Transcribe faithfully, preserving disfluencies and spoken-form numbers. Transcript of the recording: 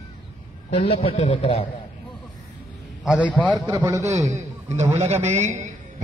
கொல்லப்பட்டிருக்கிறார். அதை பார்க்கிற பொழுது இந்த உலகமே.